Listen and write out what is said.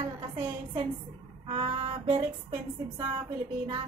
Kasi since very expensive sa Pilipinas.